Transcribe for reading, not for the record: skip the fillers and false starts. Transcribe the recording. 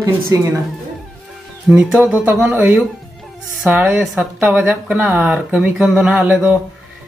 ᱯᱷᱤᱱᱤᱥᱤᱝ ᱮᱱᱟ᱾ ᱱᱤᱛᱚᱜ ᱫᱚ ᱛᱟᱵᱚᱱ ᱟᱹᱭᱩᱵ 7:30 ᱵᱟᱡᱟᱜ ᱠᱟᱱᱟ ᱟᱨ ᱠᱟᱹᱢᱤ ᱠᱷᱚᱱ ᱫᱚ ᱱᱟᱦᱟᱜ ᱟᱞᱮ ᱫᱚ।